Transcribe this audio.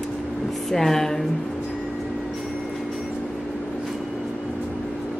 So.